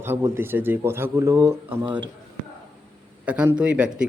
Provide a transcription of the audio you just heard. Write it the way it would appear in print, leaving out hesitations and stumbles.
কথা বলতে চাই, যে কথাগুলো আমার একান্তই ব্যক্তি।